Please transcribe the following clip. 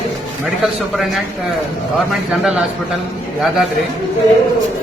Medical Superintendent, Government General Hospital, Yadadri.